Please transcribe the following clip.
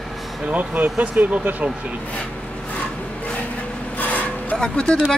Elle rentre presque dans ta chambre, chérie. À côté de la